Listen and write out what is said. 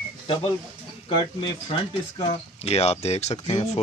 Double cut में front इसका। ये आप देख सकते हैं।